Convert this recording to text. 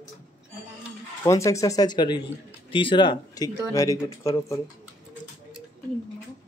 कौन सा एक्सरसाइज कर रही जी? तीसरा, ठीक, वेरी गुड, करो करो।